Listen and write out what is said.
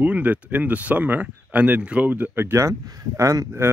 Wounded in the summer and it growed again, and